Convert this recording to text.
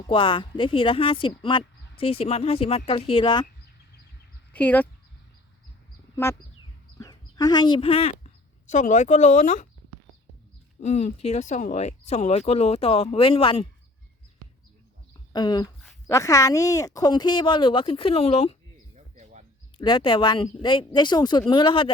กว่า ได้ทีละ50มัด40มัด50มัดก็ทีละ มัด5 5 25 200กว่าโลเนาะ ทีละ200 200กว่าโลต่อเว้นวัน เออ ราคานี่คงที่บ่หรือว่าขึ้นขึ้นลงลง แล้วแต่วัน แล้วแต่วันได้สูงสุดมื้อแล้วเขา